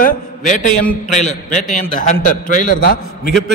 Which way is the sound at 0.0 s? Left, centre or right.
Left.